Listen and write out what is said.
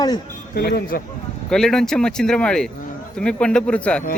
कलेढोणचे मच्छिंद्र माळे. तुम्ही पंढरपूरचा.